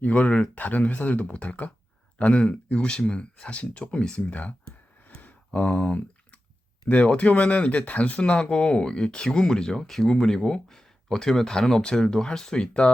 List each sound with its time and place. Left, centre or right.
0.0 s speech: left
5.0 s a sound: left
5.5 s speech: left